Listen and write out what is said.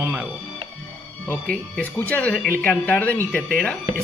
¿Ok? ¿Escuchas el cantar de mi tetera?